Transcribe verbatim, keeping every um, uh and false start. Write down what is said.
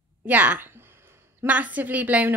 Yeah, massively blown